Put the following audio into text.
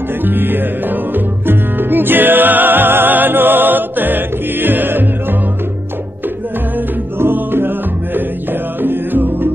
Te quiero, ya no te quiero, perdóname y adiós.